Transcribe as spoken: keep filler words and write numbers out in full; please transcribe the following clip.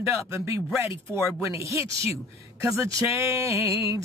Up and be ready for it when it hits you, 'cause a change.